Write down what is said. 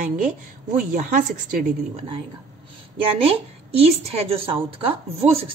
वो यहाँ 60 डिग्री बनाएगा, यानी ईस्ट है जो साउथ का वो 60।